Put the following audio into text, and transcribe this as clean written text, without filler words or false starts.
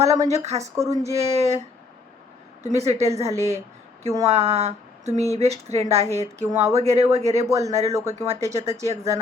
मला म्हणजे खास करून जे तुम्ही सेटल झाले किंवा तुम्ही बेस्ट फ्रेंड आहेत किंवा वगैरे वगैरे बोलणारे लोक किंवा त्याच्यातच एक जण.